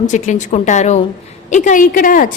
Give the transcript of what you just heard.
చిట్లించుకుంటారు. ఇక ఇక్కడ.